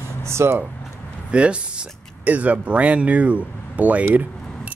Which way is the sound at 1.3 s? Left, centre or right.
Right.